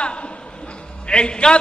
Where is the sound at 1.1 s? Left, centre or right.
Left.